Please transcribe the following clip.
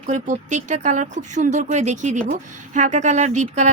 করে প্রত্যেকটা কালার খুব সুন্দর করে দেখিয়ে দিব। হালকা colour, deep colour.